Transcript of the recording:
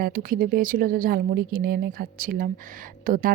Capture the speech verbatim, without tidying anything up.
এত খিদে পেয়েছিল যে ঝালমুড়ি কিনে এনে খাচ্ছিলাম। তো তার।